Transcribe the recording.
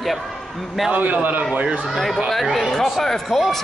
Yep. Oh, we got a lot of wires in there. Copper, of course. Copper, of course.